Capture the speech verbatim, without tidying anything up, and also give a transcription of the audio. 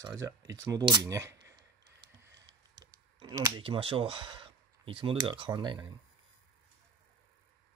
さあ、じゃあ、いつも通りね、飲んでいきましょう。いつも通りは変わんないな、何も。